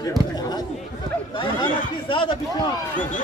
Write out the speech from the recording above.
Tá errando as pisadas, bichão.